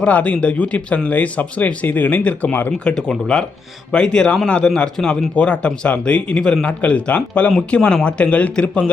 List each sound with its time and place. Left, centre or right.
0.0 s speech: left
2.9 s a man's voice: centre
6.7 s speech: left
7.8 s a man's voice: centre
8.0 s speech: left